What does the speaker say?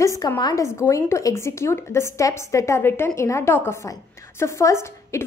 This command is going to execute the steps that are written in our Dockerfile. So first, it